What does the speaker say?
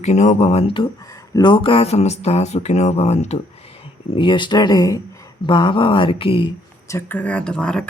సుఖినో భవంతు, లోకా సమస్త సుఖినో భవంతు. ఎస్టర్డే బాబా వారికి చక్కగా ద్వారకా.